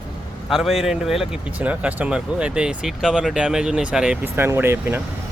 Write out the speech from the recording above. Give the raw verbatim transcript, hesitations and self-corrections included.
అరవై రెండు వేలకు ఇప్పించిన కస్టమర్కు. అయితే ఈ సీట్ కవర్లు డ్యామేజ్ ఉన్నాయి సార్, వేపిస్తాను కూడా చెప్పిన.